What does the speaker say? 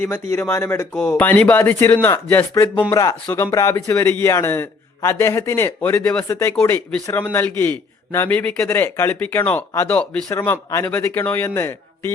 തീരുമാനമെടുക്കൂ. പനി ബാധിച്ചിരുന്ന ജസ്പ്രീത് ബുംറ സുഖം പ്രാപിച്ചു വരികയാണ്. അദ്ദേഹത്തിന് ഒരു ദിവസത്തെ കൂടി വിശ്രമം നൽകി നമീബിക്കെതിരെ കളിപ്പിക്കണോ അതോ വിശ്രമം അനുവദിക്കണോ എന്ന്.